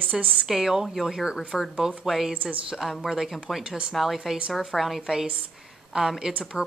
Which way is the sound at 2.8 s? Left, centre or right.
Centre.